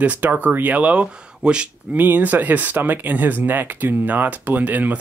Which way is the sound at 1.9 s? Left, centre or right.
Right.